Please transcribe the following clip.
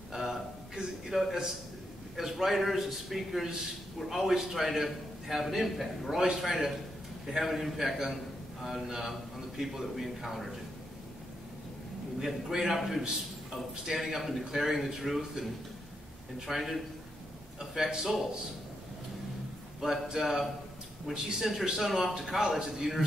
Because, you know, as writers and speakers, we're always trying to have an impact. We're always trying to have an impact on the people that we encountered. We have the great opportunity of standing up and declaring the truth and trying to affect souls. But when she sent her son off to college at the University